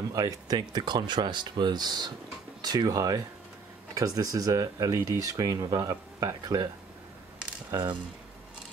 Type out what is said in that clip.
I think the contrast was too high because this is a LED screen without a backlit.